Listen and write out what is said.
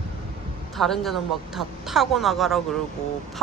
다른 데는 막 다 타고 나가라 그러고.